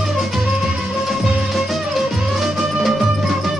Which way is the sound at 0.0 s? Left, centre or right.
Centre.